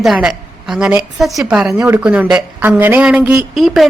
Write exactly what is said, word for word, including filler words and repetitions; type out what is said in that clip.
ഇതാണ്. അങ്ങനെ സച്ചി പറഞ്ഞു കൊടുക്കുന്നുണ്ട്. അങ്ങനെയാണെങ്കിൽ ഈ പെണ്ണ്.